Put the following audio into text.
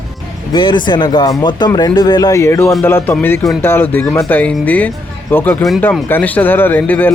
వేరుశెనగ మొత్తం 2709 క్వింటాలు దిగుమతి అయింది. ఒక క్వింటం కనిష్ట ధర రెండు వేల.